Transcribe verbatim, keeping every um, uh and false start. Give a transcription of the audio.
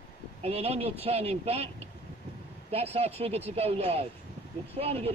And then on your turning back, that's our trigger to go live. You're trying to get